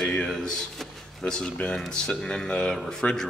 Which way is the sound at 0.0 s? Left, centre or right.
Left.